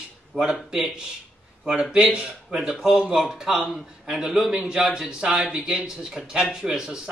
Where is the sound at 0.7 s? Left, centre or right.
Centre.